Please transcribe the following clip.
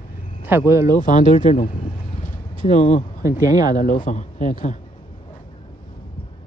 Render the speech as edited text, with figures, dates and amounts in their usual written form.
泰国的楼房都是这种很典雅的楼房，大家看。